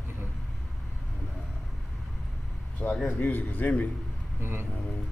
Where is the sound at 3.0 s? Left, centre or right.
Left.